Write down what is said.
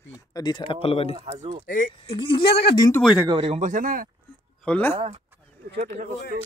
দি থাক, একফালৰ পৰা দি। এই এইগিলা জেগাত দিনটো বহি থাকিব পাৰি, গম পাইছা না? হ'ল না?